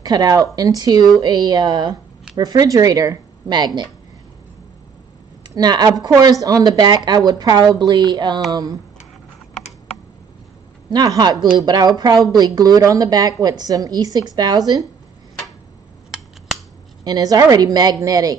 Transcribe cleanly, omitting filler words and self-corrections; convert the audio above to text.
Cut out into a refrigerator magnet. Now, of course, on the back, I would probably, not hot glue, but I would probably glue it on the back with some E6000. And it's already magnetic.